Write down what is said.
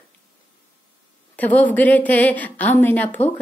Թվով գրեթե ամենափոքր։